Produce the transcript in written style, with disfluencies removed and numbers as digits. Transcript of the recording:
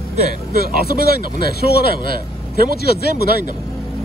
ね、で遊べないんだもんね。しょうがないもんね。手持ちが全部ないんだもん。